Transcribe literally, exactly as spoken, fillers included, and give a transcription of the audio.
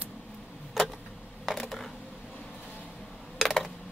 (no speech)